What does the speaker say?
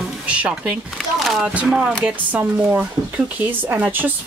Shopping. Tomorrow I'll get some more cookies, and I just